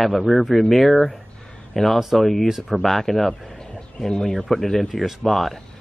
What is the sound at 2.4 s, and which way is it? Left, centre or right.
Speech, centre.